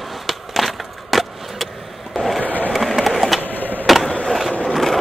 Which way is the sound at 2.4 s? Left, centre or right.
Right.